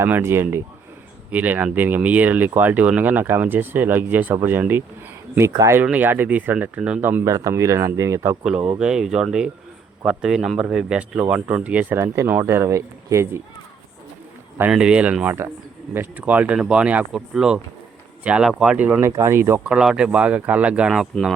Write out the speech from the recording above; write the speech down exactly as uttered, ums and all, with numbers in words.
Comment చేయండి. వీలైనంత దీనికి మీ ఏరియాలో క్వాలిటీ ఉండగా నాకు కామెంట్ చేసి లైక్ చేసి సపోర్ట్ చేయండి. మీ కాయలు యాడికి తీసుకురండి, ఎట్లా అమ్మి పెడతాం వీలైనంత దీనికి తక్కువలో. ఓకే, ఇవి చూడండి కొత్తవి నెంబర్ ఫైవ్ బెస్ట్లో వన్ ట్వంటీ చేశారంటే నూట ఇరవై కేజీ పన్నెండు వేలు అనమాట. బెస్ట్ క్వాలిటీ అని బాగానే ఆ కొట్టులో చాలా క్వాలిటీలు ఉన్నాయి, కానీ ఇది ఒక్కలాటే బాగా కళ్ళకు కానవుతుంది.